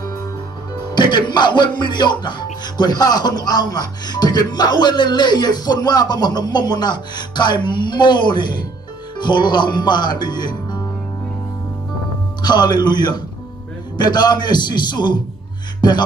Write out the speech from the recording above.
Ke ke maʻu e miliona, ko e hā hono ʻaonga? Ke ke maʻu e lelei e fonua pea mo hono momona, kae mole ho laumālie. Haleluia. Pea talaange ʻe Sīsū, pea